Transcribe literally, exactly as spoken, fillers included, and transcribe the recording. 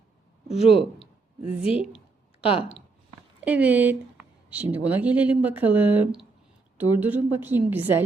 Ru, zi, ka. Evet. Şimdi buna gelelim bakalım. Durdurun bakayım güzel.